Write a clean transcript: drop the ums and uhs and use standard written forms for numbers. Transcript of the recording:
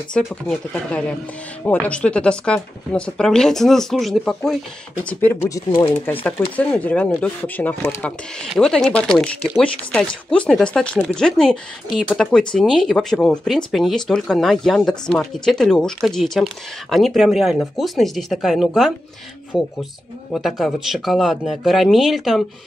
Цепок нет и так далее. Вот, так что эта доска у нас отправляется на заслуженный покой и теперь будет новенькая. За такую цену деревянную доску вообще находка. И вот они, батончики. Очень, кстати, вкусные, достаточно бюджетные и по такой цене. И вообще, по-моему, в принципе, они есть только на Яндекс.Маркете. Это Левушка детям. Они прям реально вкусные. Здесь такая нуга, фокус. Вот такая вот шоколадная карамель там.